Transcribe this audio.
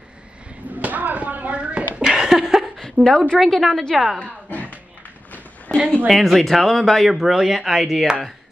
Now I want a margarita. No drinking on the job. Ansley, tell them about your brilliant idea.